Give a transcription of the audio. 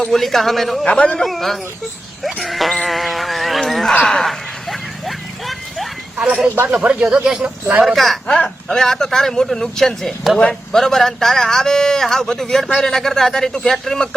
ગોલિકા સામેનો. આ બાજુનો? હા. આલા ઘડીક બાટલો ભરી ગયો હતો ગેસનો. સરખા. હા. હવે આ તો તારે મોટું નુકસાન છે. હોવે. બરોબર, અને તારે હાવે હાવ બધું વેડ ફાયર એના કરતા અત્યારે તું ફેક્ટરીમાં.